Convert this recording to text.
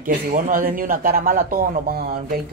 Que si vos no haces ni una cara mala, todos nos van a ver.